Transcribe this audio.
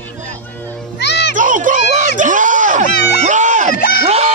Go, go, run, run, run, run!